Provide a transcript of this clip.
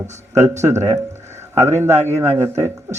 ಕಲ್ಪಿಸಿದ್ರೆ ಅದರಿಂದಾಗಿ ಏನಾಗುತ್ತೆ?